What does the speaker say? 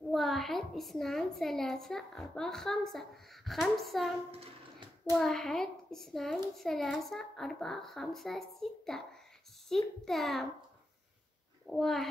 1 2 3 4 5 5. 1 2 3 4 5 6 6. 1.